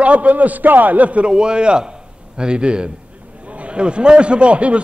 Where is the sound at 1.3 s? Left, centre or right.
Right.